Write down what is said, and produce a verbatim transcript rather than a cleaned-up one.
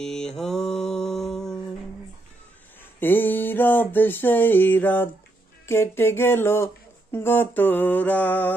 হো। এই রাত সেই রাত কেটে গেল গত রাত।